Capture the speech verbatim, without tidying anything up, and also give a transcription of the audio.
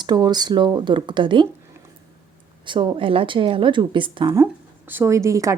స్టోర్స్లో దొరుకుతుంది. సో ఎలా చేయాలో చూపిస్తాను. సో ఇది.